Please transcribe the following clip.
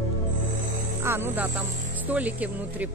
А, ну да, там столики внутри.